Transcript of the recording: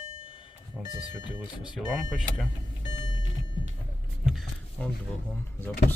От засвітилися всі лампочки. От двигун запустився.